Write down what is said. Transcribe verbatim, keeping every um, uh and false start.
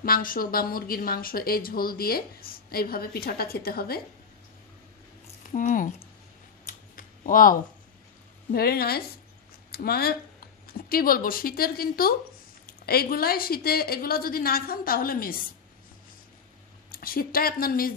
মাংস বা মুরগির মাংস এই ঝোল দিয়ে এইভাবে পিঠাটা খেতে হবে। হুম, wow, very nice. মানে কি বলবো, শীতের কিন্তু এইগুলাই, শীতে এগুলা যদি না খান তাহলে মিস, শীতটাই আপনার মিস।